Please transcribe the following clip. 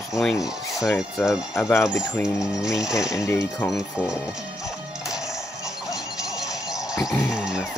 Link, so it's a battle between Link and Diddy Kong for.